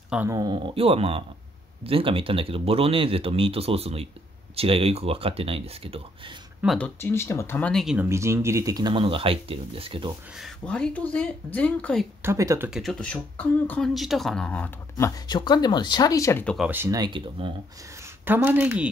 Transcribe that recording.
要はまあ、前回も言ったんだけど、ボロネーゼとミートソースの違いがよく分かってないんですけど、まあ、どっちにしても玉ねぎのみじん切り的なものが入ってるんですけど、割と前回食べた時はちょっと食感を感じたかなと。まあ、食感でもシャリシャリとかはしないけども、玉ねぎ。